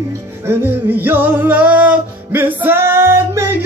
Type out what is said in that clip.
And in your love beside me.